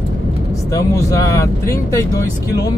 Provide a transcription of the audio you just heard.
Estamos a 32 km.